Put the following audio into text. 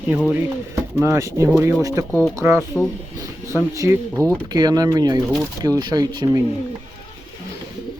Снігурі, на снігурі ось таку красу. Самці, голубки я не міняю, голубки лишаються мені.